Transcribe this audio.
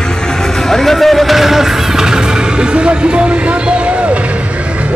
ありがとうございます。石垣ボールナンバーワン。